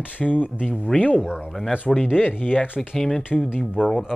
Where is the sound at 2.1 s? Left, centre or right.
Right.